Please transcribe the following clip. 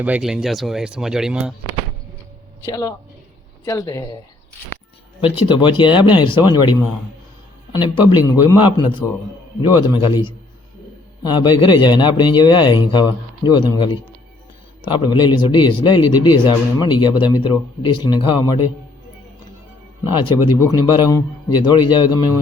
Bike લઈને જાશું આહિર સમાજવાડીમાં. ચલો, ચલતે હે. પછી તો પહોંચી આવ્યા આપણે આહિર સમાજવાડીમાં અને પબ્લિકનું કોઈ માપ નતો. જુઓ તમે ખાલી, હા ભાઈ ઘરે જાય ને આપણે અહીં હવે આવ્યા અહીં ખાવા. જુઓ તમે ખાલી. તો આપણે લઈ લીધું ડીશ, લઈ લીધી ડીશ. આપણે મંડી ગયા બધા મિત્રો ડીશ લઈને ખાવા માટે. ના છે બધી ભૂખની બહાર હું જે દોડી જાય ગમે.